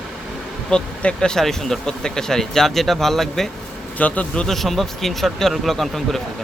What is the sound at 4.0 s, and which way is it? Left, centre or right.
Speech, left.